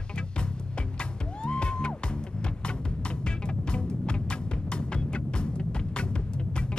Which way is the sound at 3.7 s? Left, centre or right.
Left.